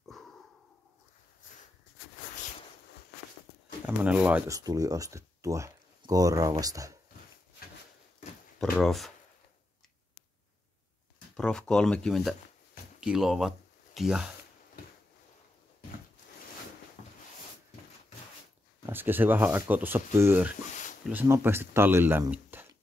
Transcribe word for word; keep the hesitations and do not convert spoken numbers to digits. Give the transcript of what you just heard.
Tämmönen laitos tuli ostettua K-Raudasta. Prof. Prof kolmekymmentä kilowattia. Äsken se vähän aikaa tuossa pyöri. Kyllä se nopeasti tallin lämmittää.